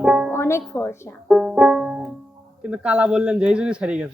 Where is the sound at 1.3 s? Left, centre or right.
Centre.